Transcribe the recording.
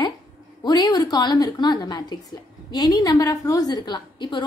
ஒரே ஒரு காலம் இருக்கணும் அந்த மேட்ரிக்ஸ்ல. Any number of rose இருக்கலாம். இப்போ.